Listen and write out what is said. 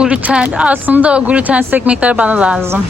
Gluten, aslında o glutensiz ekmekler bana lazım.